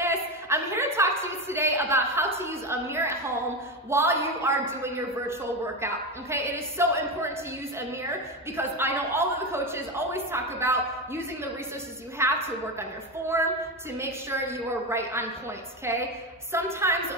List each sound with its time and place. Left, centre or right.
0.0 s a sound: centre
3.9 s a man's voice: centre
8.5 s a man's voice: centre